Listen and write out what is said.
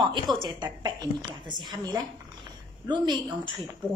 伊阁有一个特别的物件，就是啥物咧？你免用喙。